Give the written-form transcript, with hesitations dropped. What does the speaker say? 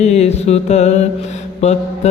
ಸುತ ಭಕ್ತ.